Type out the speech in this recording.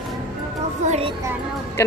Favorit anu.